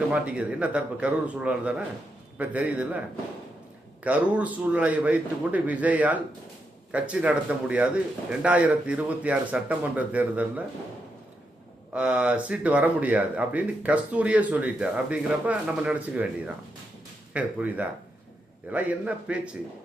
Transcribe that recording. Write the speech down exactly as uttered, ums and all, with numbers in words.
மாட்டிக்கிறது. என்ன தப்பு? கரூர் சூழ்நிலை தானே இப்போ தெரியுதுல்ல. கரூர் சூழ்நிலையை வைத்துக்கொண்டு விஜயால் கட்சி நடத்த முடியாது, ரெண்டாயிரத்தி இருபத்தி ஆறு சட்டமன்ற தேர்தலில் சீட்டு வர முடியாது அப்படின்னு கஸ்தூரியே சொல்லிட்டார். அப்படிங்கிறப்ப நம்ம நினச்சிக்க வேண்டியதுதான். புரியுதா? இதெல்லாம் என்ன பேச்சு?